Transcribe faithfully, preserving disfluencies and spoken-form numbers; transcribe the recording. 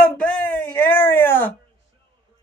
Bay Area.